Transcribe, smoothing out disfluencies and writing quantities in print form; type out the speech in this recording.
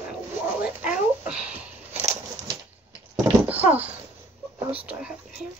My wallet out. Huh. What else do I have in here?